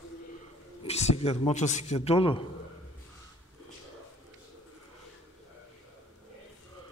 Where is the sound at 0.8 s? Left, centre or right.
Centre.